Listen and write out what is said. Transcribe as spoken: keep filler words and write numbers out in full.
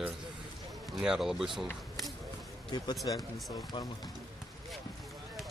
Nėra labai sunku. Kaip pats vertini savo formą?